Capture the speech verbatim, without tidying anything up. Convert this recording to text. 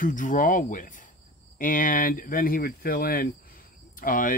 To draw with. And then he would fill in uh,